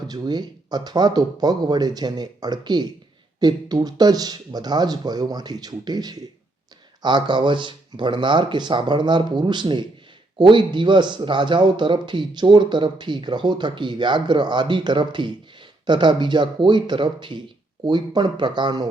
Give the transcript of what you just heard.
જુએ અથવા તો પગ વડે જેને અડકે તે તુરત જ બધા જ ભયોમાંથી છૂટે છે. આ કવચ ભણનાર કે સાંભળનાર પુરુષને કોઈ દિવસ રાજાઓ તરફથી, ચોર તરફથી, ગ્રહો થકી, વ્યાઘ્ર આદિ તરફથી તથા બીજા કોઈ તરફથી કોઈ પણ પ્રકારનો.